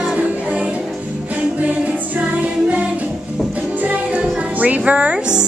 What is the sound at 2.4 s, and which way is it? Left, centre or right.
Music, right.